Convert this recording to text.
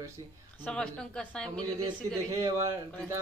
ସମସ୍ତଙ୍କ ସାଙ୍ଗେ ମୁଇଁ ଯଦି ଏତ୍କି ଦେଖେଇ ହେବାର୍।